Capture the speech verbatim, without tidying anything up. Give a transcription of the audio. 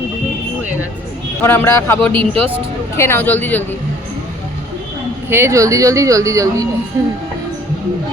হয়ে গেছে। এখন আমরা খাবো ডিম টোস্ট। খেয়ে নাও জলদি জলদি, খেয়ে জলদি জলদি জলদি জলদি।